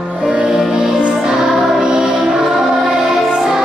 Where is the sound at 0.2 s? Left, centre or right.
Centre.